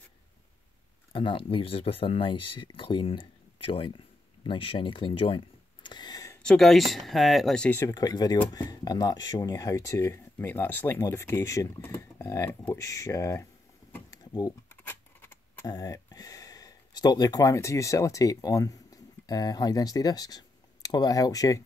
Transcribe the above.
And that leaves us with a nice clean joint, nice shiny clean joint. So guys, let's say super quick video, and that's showing you how to make that slight modification, which will stop the requirement to use sellotape on high density discs. Hope that helps you.